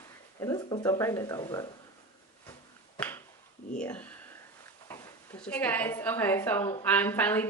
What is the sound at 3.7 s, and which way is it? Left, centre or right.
Speech, centre.